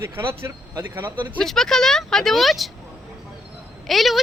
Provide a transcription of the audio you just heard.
Hadi kanat çırp. Hadi kanatlarını çırp. Uç bakalım. Hadi uç. Eylül.